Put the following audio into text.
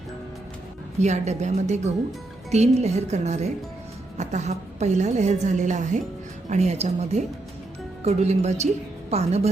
या डब्यामध्ये गहू 3 लहर करणार आहे. आता हा पहिला लहर झालेला आहे आणि याच्यामध्ये कडुलिंबाची पानं.